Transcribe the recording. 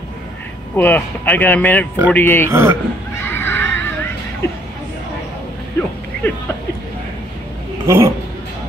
Well, I got a minute 48.